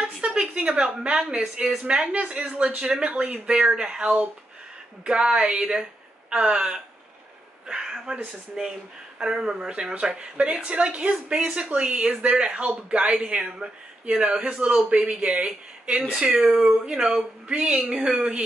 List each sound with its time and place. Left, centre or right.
0.0 s a sound: centre
1.4 s speech: centre; by 4.3 s right
5.0 s speech: centre
16.2 s speech: centre